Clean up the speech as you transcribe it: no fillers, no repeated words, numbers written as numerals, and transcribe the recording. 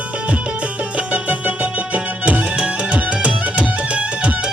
(no speech)